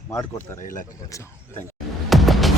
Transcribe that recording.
ಮಾಡಿಕೊಡ್ತಾರೆ ಇಲಾಖೆ. Thank you.